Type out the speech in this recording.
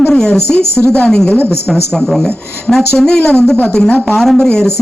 பாரம்பரிய அரிசி சிறுதானியங்கள்ல பிஸ்னஸ் பண்றோங்க. நான் சென்னையில வந்து பாத்தீங்கன்னா பாரம்பரிய அரிசி.